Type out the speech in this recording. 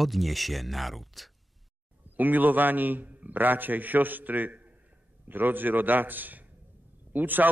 Podniesie naród. Umiłowani bracia i siostry, drodzy rodacy,